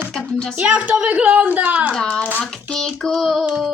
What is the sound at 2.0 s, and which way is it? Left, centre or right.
Speech, centre.